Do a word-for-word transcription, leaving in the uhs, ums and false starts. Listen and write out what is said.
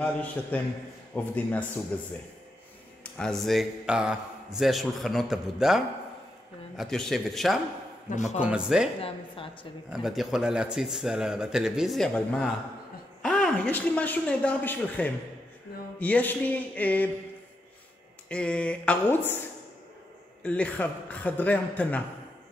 לי שאתם עובדים מהסוג הזה. אז זה השולחנות עבודה. את יושבת שם, במקום הזה. זה המשרד שלי. ואת יכולה להציץ בטלוויזיה, אבל מה? אה, יש לי משהו נהדר בשבילכם. יש לי אה, אה, ערוץ לחדרי המתנה.